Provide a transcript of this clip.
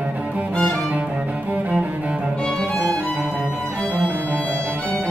(no speech)